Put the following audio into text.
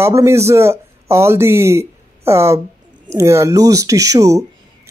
Problem is all the loose tissue.